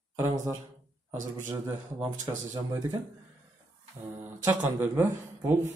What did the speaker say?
Караңыздар, азыр бул жерде лампочкасы жанбайт экен. Чакан бөлмө бул.